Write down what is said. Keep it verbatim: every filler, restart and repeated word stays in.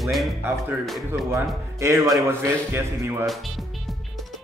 Then after episode one, everybody was guess- guessing it was.